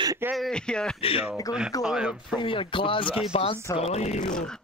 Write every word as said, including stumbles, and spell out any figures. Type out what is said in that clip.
Yeah, yeah. Yo, go, go, I am play me your Glasgow banter. On you go.